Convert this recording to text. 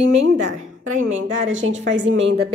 Emendar. Para emendar, a gente faz emenda.